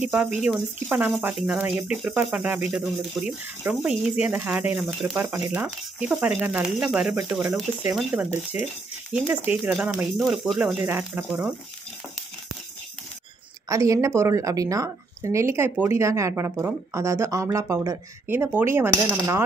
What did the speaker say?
கண்டிப்பாக வீடியோ வந்து ஸ்கிப் பண்ணாமல் பார்த்தீங்கன்னா தான் நான் எப்படி ப்ரிப்பேர் பண்ணுறேன் அப்படின்றது உங்களுக்கு புரியும். ரொம்ப ஈஸியாக அந்த ஹேர் டை நம்ம ப்ரிப்பேர் பண்ணிடலாம். இப்போ பாருங்கள், நல்லா வறுபட்டு ஓரளவுக்கு செவந்து வந்துருச்சு. இந்த ஸ்டேஜில் தான் நம்ம இன்னொரு பொருளை வந்து இதில் ஆட் பண்ண போகிறோம். அது என்ன பொருள் அப்படின்னா நெல்லிக்காய் பொடி தாங்க ஆட் பண்ண போகிறோம். அதாவது ஆம்லா பவுடர். இந்த பொடியை வந்து நம்ம